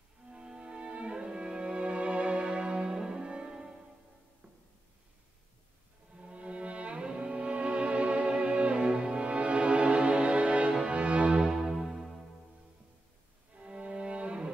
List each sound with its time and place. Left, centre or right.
0.2 s music: right
6.1 s music: right
11.4 s music: centre
13.6 s violin: right